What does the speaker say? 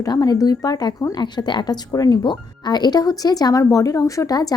মানে দুই পার্ট এখন একসাথে অ্যাটাচ করে নিব। আর এটা হচ্ছে জামার বডির অংশটা।